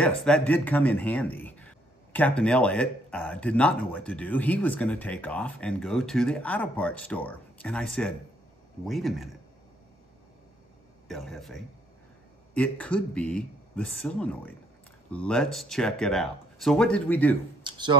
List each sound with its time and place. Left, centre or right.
0.0 s speech: centre
11.1 s speech: centre
17.6 s a sound: centre